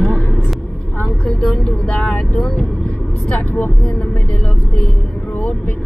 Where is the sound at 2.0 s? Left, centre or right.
Centre.